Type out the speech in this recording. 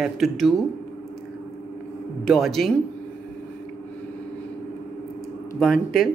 Have to do dodging 1 till.